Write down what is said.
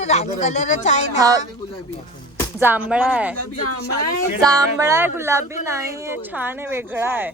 राणी कलरच आहे ना. हा, जांभळा आहे, जांभळा आहे, गुलाबी नाही आहे. छान आहे, वेगळा आहे.